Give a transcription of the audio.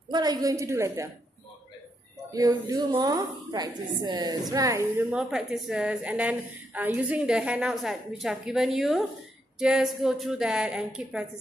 What are you going to do later? You do more practices, right? You do more practices, and then using the handouts which I've given you, just go through that and keep practicing.